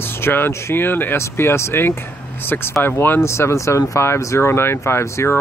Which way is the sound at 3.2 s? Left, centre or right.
Left.